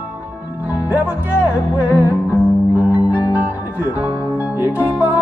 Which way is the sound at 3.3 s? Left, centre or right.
Right.